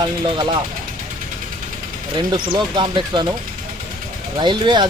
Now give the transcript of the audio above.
కాలనీలో గల రెండు సులభ్ కాంప్లెక్స్లను రైల్వే.